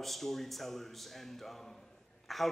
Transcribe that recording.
Storytellers and how